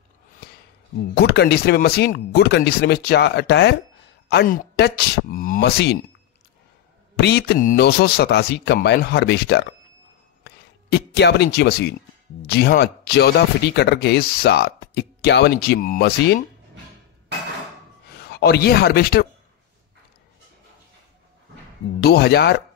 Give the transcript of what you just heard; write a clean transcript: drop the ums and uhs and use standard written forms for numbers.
Good condition में machine, good condition में tyre, untouch machine. प्रीत 987 combine harvester, 51 इंची machine. जी हां, 14 फीटी कटर के साथ 51 इंची मशीन। और ये हार्वेस्टर 2000।